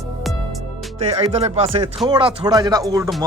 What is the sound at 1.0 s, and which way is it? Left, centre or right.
Speech, centre.